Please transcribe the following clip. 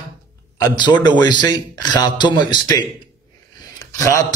Aad soo dhoweysay Khaatumo State.